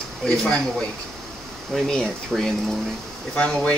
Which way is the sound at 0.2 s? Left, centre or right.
Centre.